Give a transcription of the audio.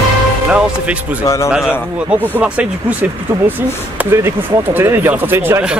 Là, on s'est fait exploser. Voilà, là, j'avoue. Bon, contre Marseille, du coup, c'est plutôt bon signe. Vous avez des coups francs, tentez-les, les gars, tentez-les direct.